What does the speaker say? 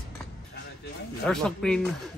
दर्शकवृन्द।